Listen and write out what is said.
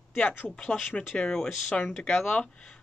The actual plush material is sewn together.